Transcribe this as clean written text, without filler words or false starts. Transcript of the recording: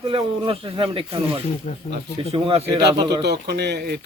তাহলে অন্য স্টেশন আমি ডেকে আনবো আর কি। শিশুমুখ আছে, রাজনগর। এটা আপাতত ওখানে।